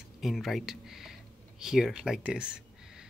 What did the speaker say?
in right here like this.